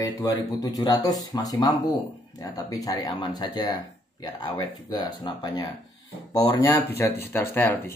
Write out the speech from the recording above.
2700 masih mampu ya, tapi cari aman saja biar awet juga senapannya. Powernya bisa di setel-setel di.